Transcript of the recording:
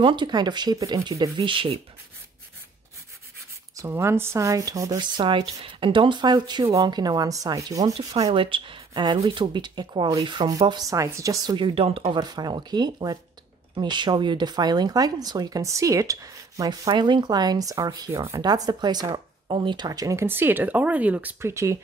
Want to kind of shape it into the V shape. So one side, other side, and don't file too long in a one side. You want to file it a little bit equally from both sides, just so you don't overfile, okay? Let me show you the filing line so you can see it. My filing lines are here, and that's the place I only touch. And you can see it, it already looks pretty.